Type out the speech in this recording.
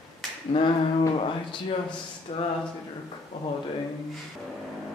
No, I just started recording.